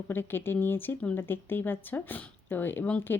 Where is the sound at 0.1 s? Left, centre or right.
Left.